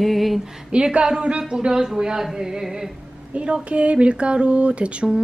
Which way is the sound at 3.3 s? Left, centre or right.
Right.